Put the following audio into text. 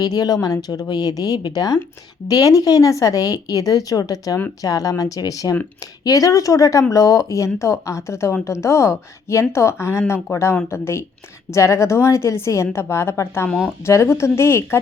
వీడియోలో మనం చూడబోయేది బిడ్డ, దేనికైనా సరే ఎదురు చూడటం చాలా మంచి విషయం. ఎదురు చూడటంలో ఎంతో ఆతృత ఉంటుందో ఎంతో ఆనందం కూడా ఉంటుంది. జరగదు అని తెలిసి ఎంత బాధపడతామో, జరుగుతుంది.